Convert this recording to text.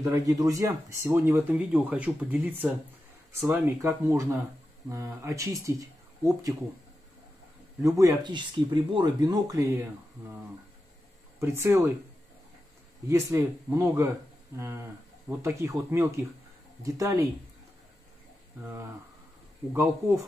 Дорогие друзья, сегодня в этом видео хочу поделиться с вами, как можно очистить оптику. Любые оптические приборы, бинокли, прицелы. Если много вот таких вот мелких деталей, уголков.